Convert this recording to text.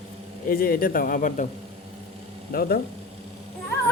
এই যে এটা দাও, আবার দাও, দাও দাও।